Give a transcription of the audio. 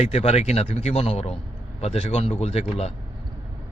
যাইতে পারে কিনা তুমি কি মনে করো, বা দেশে গন্ডগোল যেগুলা?